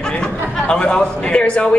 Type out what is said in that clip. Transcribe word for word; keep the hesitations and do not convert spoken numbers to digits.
I was, I was scared. There's always.